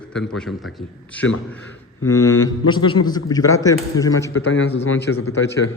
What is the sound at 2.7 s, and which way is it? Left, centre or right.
A man's voice, centre.